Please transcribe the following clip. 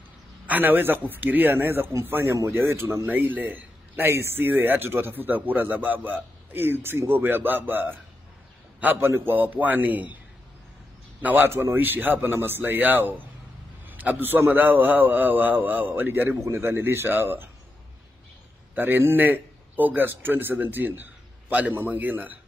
Anaweza kufikiria anaweza kumfanya mmoja wetu namna ile, na isiwe hata tuwatafuta kura za baba. Hii si ngome ya baba, hapa ni kwa wapwani na watu wanaoishi hapa na maslahi yao. Abdulswamad hawa walijaribu kunidhalilisha hawa. Tarehe 4 August 2017 pale Mama Ngina.